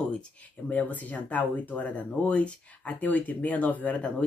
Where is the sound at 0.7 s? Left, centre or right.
Left.